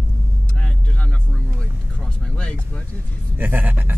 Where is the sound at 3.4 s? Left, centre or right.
Right.